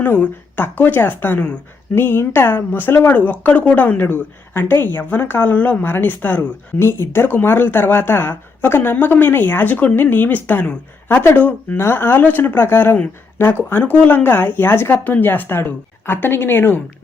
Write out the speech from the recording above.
తక్కువ చేస్తాను. నీ ఇంట ముసలివాడు ఒక్కడు కూడా ఉండడు. అంటే యవ్వన కాలంలో మరణిస్తారు. నీ ఇద్దరు కుమారుల తర్వాత ఒక నమ్మకమైన యాజకుడిని నియమిస్తాను. అతడు నా ఆలోచన ప్రకారం నాకు అనుకూలంగా యాజకత్వం చేస్తాడు. అతనికి నేను